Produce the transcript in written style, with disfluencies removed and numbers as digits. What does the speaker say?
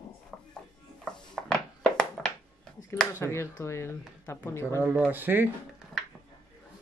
Es que no has abierto el tapón igual. Cerrarlo así.